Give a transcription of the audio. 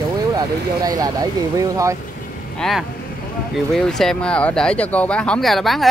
Chủ yếu là đi vô đây là để review thôi. Review xem ở để cho cô bán, không ra là bán.